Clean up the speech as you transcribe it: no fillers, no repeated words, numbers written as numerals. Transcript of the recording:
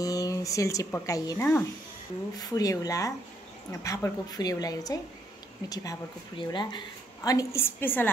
सेल्चे पकाइएन। फुरेउला, फापरको फुरेउला, यो चाहिँ मिठी फापरको फुरेउला। अनि स्पेसल।